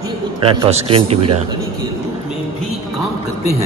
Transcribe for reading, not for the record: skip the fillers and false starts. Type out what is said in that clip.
ଏଟା touch screen ଟିଭିଟା।